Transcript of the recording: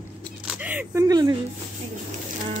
কোনগুলো নিবি?